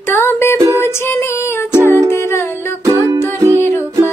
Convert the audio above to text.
তবে বুঝে নিও চাঁদের আলো কত নিরুপায়।